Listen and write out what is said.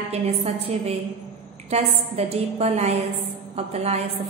In such a way, touched the deeper layers of the lives of